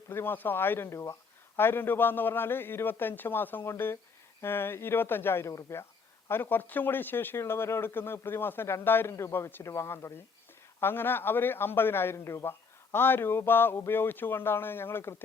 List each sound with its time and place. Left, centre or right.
0.1 s speech: left
6.2 s speech: left